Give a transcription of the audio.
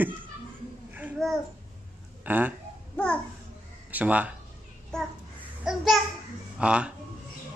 啊？什么？啊？